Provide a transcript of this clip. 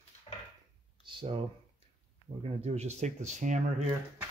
So what we're going to do is just take this hammer here.